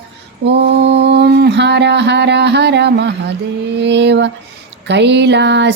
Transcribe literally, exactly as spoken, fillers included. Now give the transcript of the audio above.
Om Hara Hara Hara Mahadeva Kailasa.